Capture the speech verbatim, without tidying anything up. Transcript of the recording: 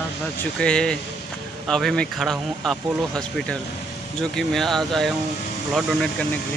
बज चुके हैं। अभी मैं खड़ा हूँ अपोलो हॉस्पिटल, जो कि मैं आज आया हूँ ब्लड डोनेट करने के लिए।